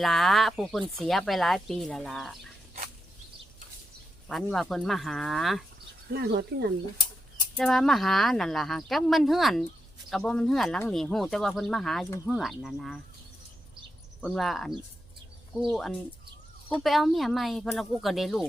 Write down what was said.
หลาผู้เพิ่นเสียไปหลายปีแล้วล่ะ ฝันว่าเพิ่นมาหา มาหอดที่นั่นบ่ แต่ว่ามาหานั่นล่ะหากจักมันเฮือนก็บ่มันเฮือนหลังนี้ฮู้แต่ว่าเพิ่นมาหาอยู่เฮือนน่ะนะ เพิ่นว่าอัน กูไปเอาเมียใหม่เพิ่นว่ากูก็ได้ลูก